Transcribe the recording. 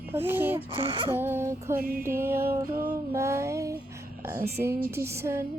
เพราะคิดถึงเธอคนเดียวรู้ไหม สิ่งที่ฉัน